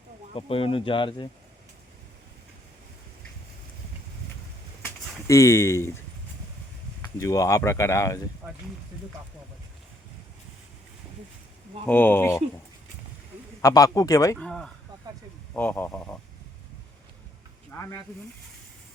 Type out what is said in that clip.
પપૈયાનું ઝાડ છે. એ જ જુઓ, આ પ્રકારે આવે છે. ઓહો, આ પાક્કું કે ભાઈ? ઓહો હો હો. ના, મેં.